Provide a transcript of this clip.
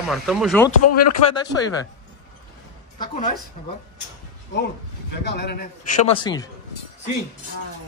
Mano, tamo junto, vamos ver no que vai dar isso aí, velho. Tá com nós agora. Ô, vê a galera, né? Chama assim. Sim.